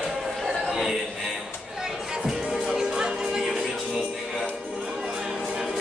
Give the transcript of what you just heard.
Yeah, man. We originals, nigga.